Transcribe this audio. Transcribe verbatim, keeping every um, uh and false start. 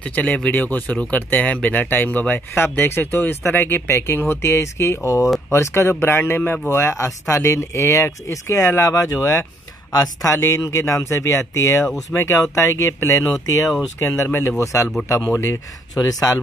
तो चलिए वीडियो को शुरू करते हैं बिना टाइम गवाए। आप देख सकते हो इस तरह की पैकिंग होती है इसकी और और इसका जो ब्रांड नेम है वो है अस्थालिन ए एक्स। इसके अलावा जो है अस्थालिन के नाम से भी आती है। उसमें क्या होता है कि ये प्लेन होती है और उसके अंदर में लिवोसाल्बुटामोल ही सॉरी साल।